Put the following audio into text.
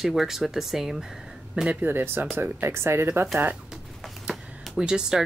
Works with the same manipulative, so I'm so excited about that. We just started.